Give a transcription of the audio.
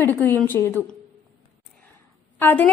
എടുക്കുകയും ചെയ്തു. അതിനെ.